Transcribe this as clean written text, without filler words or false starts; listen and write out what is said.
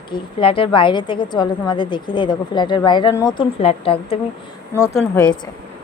কি ফ্ল্যাটের বাইরে থেকে চলো তোমাদের দেখিয়ে দিই। দেখো ফ্ল্যাটের বাইরেটা নতুন ফ্ল্যাটটা একদমই নতুন হয়েছে।